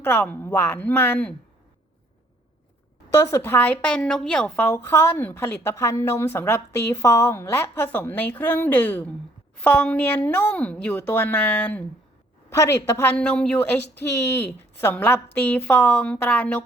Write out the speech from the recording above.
กล่อมหวานมัน ตัวสุดท้ายเป็นนกเหยี่ยวฟอลคอน ผลิตภัณฑ์นมสำหรับตีฟองและผสมในเครื่องดื่ม ฟองเนียนนุ่มอยู่ตัวนาน ผลิตภัณฑ์นม UHT สำหรับตีฟองตรานก